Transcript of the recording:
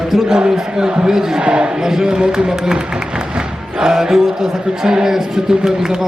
Trudno mi jest powiedzieć, bo marzyłem o tym, aby było to zakończenie z przytupem i.